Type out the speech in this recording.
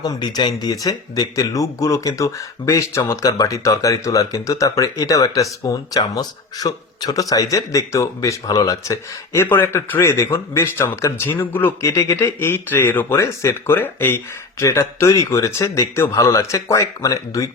Design দিয়েছে, দেখতে লুকগুলো কিন্তু বেশ চমৎকার বাটির তরকারি তোলার কিন্তু। তারপরে এটাও একটা স্পুন, চামচ, ছোট সাইজের, দেখতেও বেশ ভালো লাগছে। এরপরে একটা ট্রে দেখুন, বেশ চমৎকার। ঝিনুকগুলো কেটে কেটে এই ট্রে এর উপরে সেট করে এই ট্রেটা তৈরি করেছে, দেখতেও ভালো লাগছে। কয়েক মানে দুই